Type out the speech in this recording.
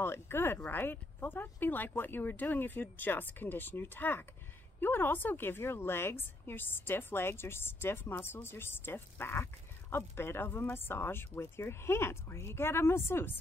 Call it good, right? Well, that'd be like what you were doing if you just condition your tack. You would also give your legs, your stiff legs, your stiff muscles, your stiff back, a bit of a massage with your hands, or you get a masseuse.